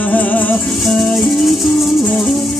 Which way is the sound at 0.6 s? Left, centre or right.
Centre.